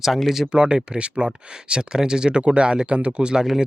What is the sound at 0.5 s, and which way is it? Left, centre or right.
Speech, right.